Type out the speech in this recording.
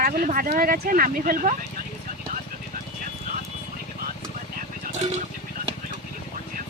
বড়াগুলো ভাজা হয়ে গেছে, নামিয়ে ফেলবো।